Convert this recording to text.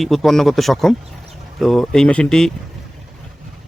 উৎপন্ন করতে সক্ষম। তো এই মেশিনটি।